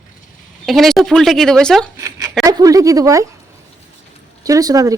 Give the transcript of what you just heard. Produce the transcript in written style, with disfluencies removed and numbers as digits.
এখানে এসে ফুল ঠেকিয়ে দেবো, এসো। এই ফুল ঠেকিয়ে দেবো, আয়। চলে এসো তাড়াতাড়ি।